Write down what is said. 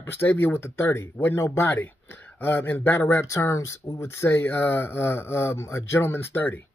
Prestavia with the 30. Wasn't nobody. In battle rap terms, we would say a gentleman's 30.